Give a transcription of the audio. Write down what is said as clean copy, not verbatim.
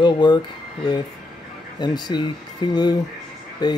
Will work with MC Cthulhu.